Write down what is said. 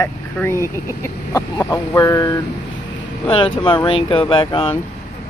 Cream. Oh my word. I'm gonna put my raincoat back on.